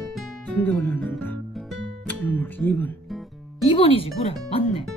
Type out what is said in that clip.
순대 올려놓는다. 2번. 2번이지. 그래, 맞네.